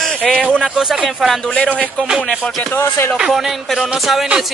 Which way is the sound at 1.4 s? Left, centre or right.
Centre.